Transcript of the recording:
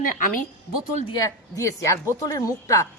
আমি বোতল দিয়ে দিয়েছি, আর বোতলের মুখটা।